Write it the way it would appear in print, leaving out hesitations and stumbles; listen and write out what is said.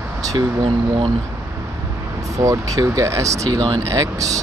211 Ford Kuga ST Line X.